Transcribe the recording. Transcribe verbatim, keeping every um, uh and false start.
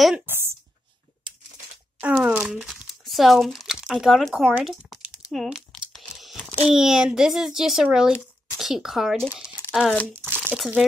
Um, so I got a card. Hmm. And this is just a really cute card. Um, it's a very